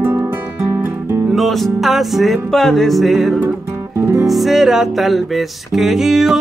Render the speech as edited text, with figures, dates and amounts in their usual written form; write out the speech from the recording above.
nos hace padecer. Será tal vez que yo.